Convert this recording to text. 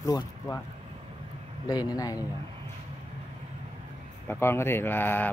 Luôn các bạn. Lên thế này thì bà con có thể là.